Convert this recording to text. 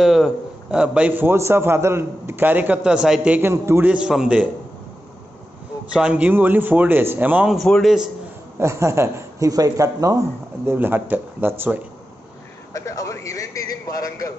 By force of other karyakartas, I taken 2 days from there. So I am giving only 4 days. Among 4 days, if I cut now, they will hurt. That's why. Acha, our event is in Warangal.